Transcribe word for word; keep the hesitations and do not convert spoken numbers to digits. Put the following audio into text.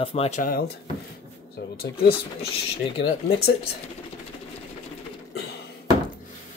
My child. So we'll take this, shake it up, mix it.